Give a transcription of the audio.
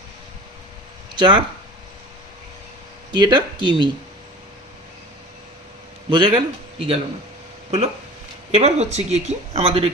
4 কি এটা কিমি। বোঝা গেল কি গেল না? হলো। এবার হচ্ছে গিয়ে কি আমাদের।